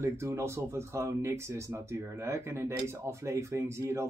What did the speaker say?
Doen alsof het gewoon niks is natuurlijk. En in deze aflevering zie je dan